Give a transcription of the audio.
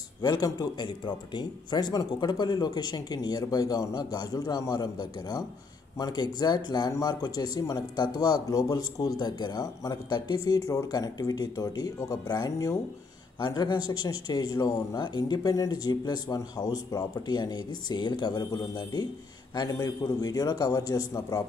Welcome to Eli Property. Friends, మన కూకట్పల్లి లొకేషన్కి near బైగా ఉన్న గాజుల రామారం దగ్గర మనకి exact land mark వచ్చేసి మనకు తత్వ గ్లోబల్ స్కూల్ దగ్గర మనకు 30 feet road connectivity తోటి ఒక brand new under construction స్టేజ్లో ఉన్న independent G+1 house property అనేది సేల్కి అవైలబుల్ ఉందండి. అండ్ మీరు ఇప్పుడు వీడియోలో కవర్ చేస్తున్న ప్రాపర్టీ.